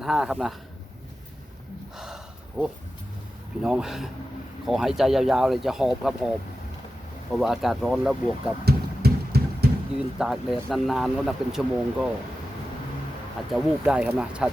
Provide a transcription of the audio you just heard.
5ครับนะ โอ้ พี่น้อง ขอหายใจยาวๆเลยจะหอบครับหอบ เพราะว่าอากาศร้อนแล้วบวกกับ ยืนตากแดดนานๆก็นะเป็นชั่วโมงก็ อาจจะวูบได้ครับนะชา